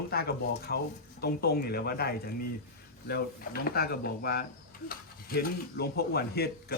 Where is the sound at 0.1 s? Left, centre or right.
Left.